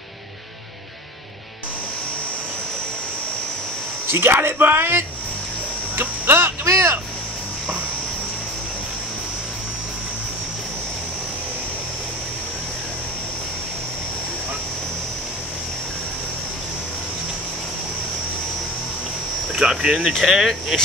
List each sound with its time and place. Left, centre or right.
4.1 s speech: right
5.9 s a sound: right
19.5 s cricket: centre
20.2 s speech: centre